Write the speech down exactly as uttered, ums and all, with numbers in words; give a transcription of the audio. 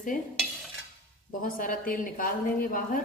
से बहुत सारा तेल निकाल देंगे बाहर।